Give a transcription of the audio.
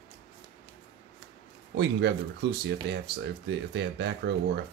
Or you can grab the Reclusia if they have back row, or if